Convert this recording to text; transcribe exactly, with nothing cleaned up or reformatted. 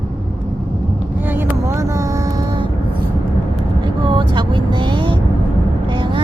하양이는 뭐하나? 아이고, 자고 있네. 하양아.